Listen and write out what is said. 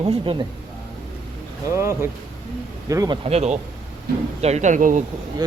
훨씬 좋네. 여러 개만 다녀도. 자, 일단 이거.